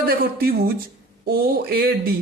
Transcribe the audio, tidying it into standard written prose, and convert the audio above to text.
দেখো ত্রিভুজ OAD।